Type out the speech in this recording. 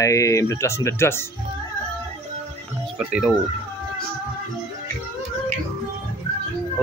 Meledos-meledos. Nah, seperti itu.